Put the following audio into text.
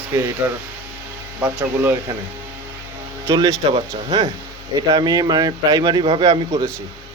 আজকে এটার বাচ্চাগুলো এখানে 40টা বাচ্চা। হ্যাঁ, এটা আমি মানে প্রাইমারিভাবে আমি করেছি।